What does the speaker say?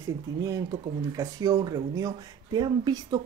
Sentimiento, comunicación, reunión. Te han visto.